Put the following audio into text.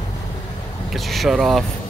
Get your shut off.